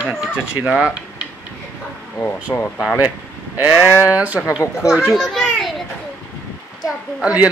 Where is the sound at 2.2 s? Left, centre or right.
Left.